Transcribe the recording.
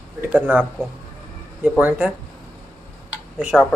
Fit करना है आपको। ये पॉइंट है, ये शार्पर।